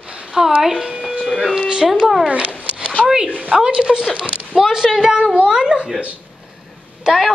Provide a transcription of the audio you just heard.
Alright. Schindler. Alright, I'll let you push the one down to one? Yes. That